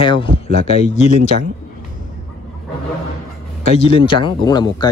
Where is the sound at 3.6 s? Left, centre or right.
Centre.